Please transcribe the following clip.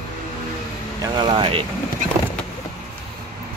ยางอะไร